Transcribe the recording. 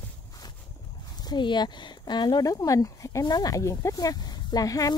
Thì lô đất mình em nói lại diện tích nha, là.